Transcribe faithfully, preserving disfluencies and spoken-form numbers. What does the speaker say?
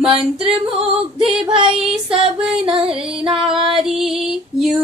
मंत्र मुग्ध भई सब नर नारी।